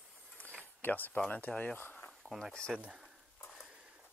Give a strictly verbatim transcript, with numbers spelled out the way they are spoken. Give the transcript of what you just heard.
Car c'est par l'intérieur qu'on accède.